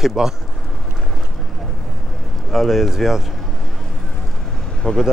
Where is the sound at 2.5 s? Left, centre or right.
Centre.